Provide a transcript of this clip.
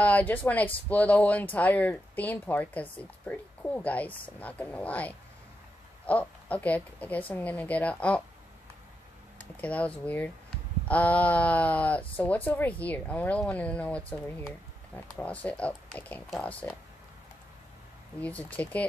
I just want to explore the whole entire theme park because it's pretty cool, guys. I'm not gonna lie. Oh, okay. I guess I'm gonna get out. Oh. Okay, that was weird. So what's over here? I really want to know what's over here. Can I cross it? Oh, I can't cross it. Use a ticket.